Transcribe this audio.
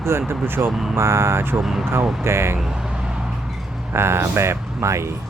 เพื่อนท่านผู้ชมมาชมข้าวแกง แบบใหม่